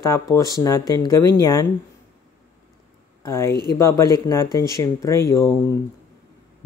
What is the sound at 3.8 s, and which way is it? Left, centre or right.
Speech, centre.